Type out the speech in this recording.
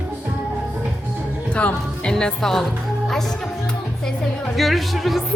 Tamam, eline sağlık. Aşkım, seni seviyorum. Görüşürüz.